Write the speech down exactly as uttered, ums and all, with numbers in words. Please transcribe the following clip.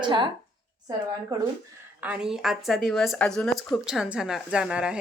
सर्वांकडून आणि आजचा दिवस अजूनच खूप छान जाणार जाणार आहे.